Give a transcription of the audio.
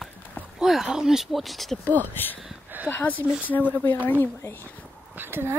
Wow, I almost walked into the bush. But how's he meant to know where we are anyway? I don't know.